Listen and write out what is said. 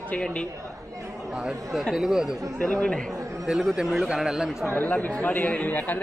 చేయండి. ತೆಲುಗು ಅದು. ತೆಲುಗುನೇ. ತೆಲುಗು, ತಮಿಳು, ಕನ್ನಡ ಎಲ್ಲ ಮಿಕ್ಸ್ ಮಾಡಿ. ಎಲ್ಲ ಮಿಕ್ಸ್ ಮಾಡಿ ಹೇಳಿದೀವಿ, ಯಾಕಂದ್ರೆ.